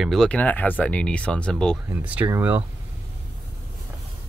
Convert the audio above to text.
Gonna be looking at has that new Nissan symbol in the steering wheel.